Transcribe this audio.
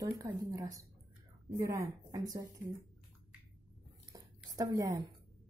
Только один раз. Убираем обязательно. Вставляем.